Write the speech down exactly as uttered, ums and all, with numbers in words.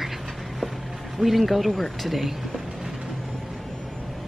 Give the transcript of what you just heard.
We didn't go to work today.